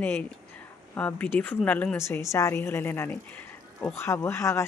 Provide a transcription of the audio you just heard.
नै बिदै फुदुंना लोंनोसै जारि होलायलायनानै। अखाबो हागासिनो।